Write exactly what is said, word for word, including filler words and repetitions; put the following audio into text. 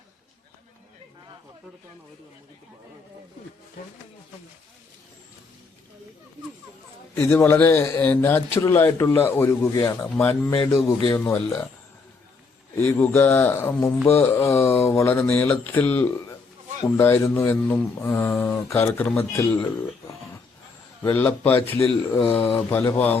ഇത് വളരെ നാച്ചുറലായിട്ടുള്ള ഒരു ഗുഹയാണ്, മാൻമേഡ് ഗുഹയൊന്നുമല്ല. ഈ ഗുഹ മുമ്പ് വളരെ നീളത്തിൽ ഉണ്ടായിരുന്നു എന്നും കാലക്രമത്തിൽ വെള്ളപ്പാച്ചിലിൽ പല ഭാഗ.